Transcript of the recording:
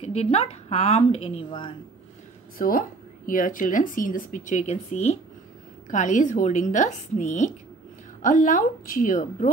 Did not harm anyone. So here children, see in this picture you can see Kali is holding the snake. A loud cheer broke.